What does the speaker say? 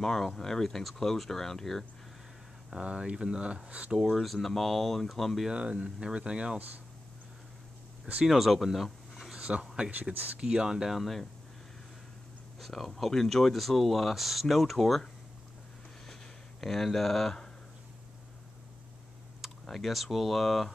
Tomorrow. Everything's closed around here. Even the stores and the mall in Columbia and everything else. Casino's open though, so I guess you could ski on down there. So hope you enjoyed this little snow tour. And I guess we'll